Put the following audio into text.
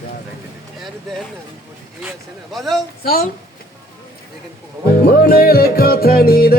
মনের কথা।